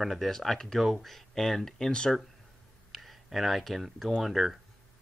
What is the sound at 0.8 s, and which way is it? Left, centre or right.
Speech, centre.